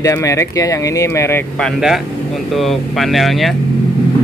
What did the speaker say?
Beda merek ya, yang ini merek Panda untuk panelnya.